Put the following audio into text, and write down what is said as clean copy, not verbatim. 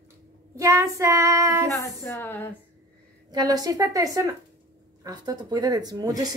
Γεια σας! Γεια σας! Καλώς ήρθατε σε ένα... Αυτό το που είδατε τις μούτζες.